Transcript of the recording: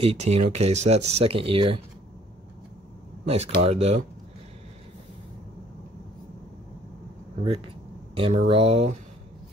18, okay, so that's second year. Nice card, though. Rick Amaral.